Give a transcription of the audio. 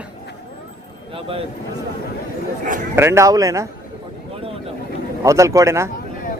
రెండు ఆవులేనా? అవతల కోడేనా?